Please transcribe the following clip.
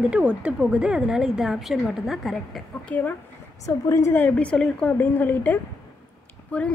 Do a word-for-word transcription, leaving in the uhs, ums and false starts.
வந்துட்டு ஒத்து போகுது. அதனால் இந்த ஆப்ஷன் மட்டும்தான் கரெக்டு. ஓகேவா? ஸோ புரிஞ்சுதா எப்படி சொல்லியிருக்கோம் அப்படின்னு சொல்லிட்டு? புரிஞ்சு.